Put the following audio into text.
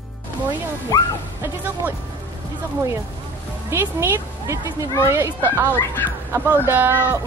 Mooier of niet? Het is ook mooi. Het is ook mooier. Dit is niet mooier, is te oud. Apa udah.